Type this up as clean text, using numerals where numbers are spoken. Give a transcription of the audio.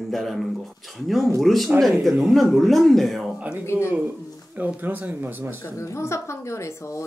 된다라는 거 전혀 모르신다니까 너무나 놀랍네요. 아니 변호사님 말씀하시죠. 그러니까 그 형사 판결에서.